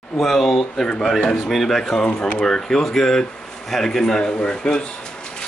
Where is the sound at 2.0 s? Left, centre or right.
Left.